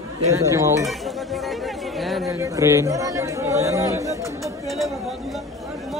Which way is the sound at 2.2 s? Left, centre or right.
Centre.